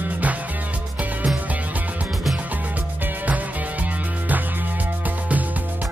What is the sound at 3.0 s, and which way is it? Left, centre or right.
Music, right.